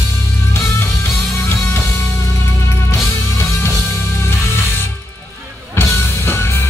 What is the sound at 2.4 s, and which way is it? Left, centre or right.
Music, left.